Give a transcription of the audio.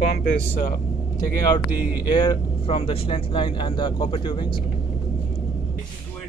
Pump is taking out the air from the Schlenk line and the copper tubings.